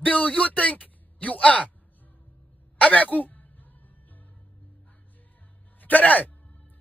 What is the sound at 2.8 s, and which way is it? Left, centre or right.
Throat clearing, left.